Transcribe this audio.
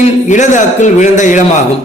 இடது அக்கிள் விழுந்த இடமாகும்.